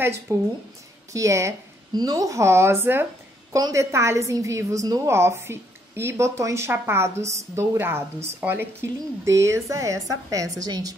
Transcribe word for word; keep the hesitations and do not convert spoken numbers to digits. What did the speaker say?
Deadpool, que é no rosa, com detalhes em vivos no off e botões chapados dourados. Olha que lindeza essa peça, gente.